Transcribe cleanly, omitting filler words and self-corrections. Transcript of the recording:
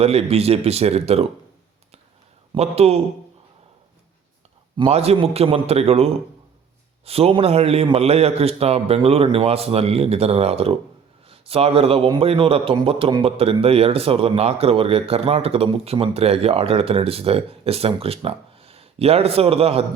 BJP ಸೇರಿದ್ದರು. ಮತ್ತು ಮಾಜಿ ಮುಖ್ಯಮಂತ್ರಿಗಳು ಸೋಮನಹಳ್ಳಿ ಮಲ್ಲಯ್ಯ ಕೃಷ್ಣ ಬೆಂಗಳೂರು ನಿವಾಸದಲ್ಲಿ ನಿಧನರಾದರು. 1999ರಿಂದ 2004ರವರೆಗೆ ಕರ್ನಾಟಕದ ಮುಖ್ಯಮಂತ್ರಿಯಾಗಿ ಆಡಳಿತ ನಡೆಸಿದ ಎಸ್.ಎಂ. ಕೃಷ್ಣ 2015.